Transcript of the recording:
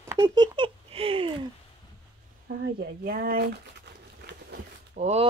Ay, ay, ay. Oh.